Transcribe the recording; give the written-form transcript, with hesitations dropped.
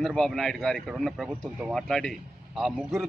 చంద్రబాబు నాయుడు గారు ఇక్కడ ఉన్న ప్రభుత్వంతో మాట్లాడి ఆ ముగ్గురు.